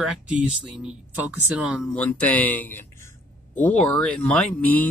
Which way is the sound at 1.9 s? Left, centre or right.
Centre.